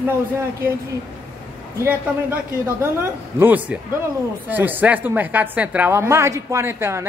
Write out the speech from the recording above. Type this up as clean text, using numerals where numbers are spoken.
Melzinho aqui, a gente diretamente daqui, da Dona Lúcia. Dona Lúcia, é. Sucesso do Mercado Central, há mais de 40 anos.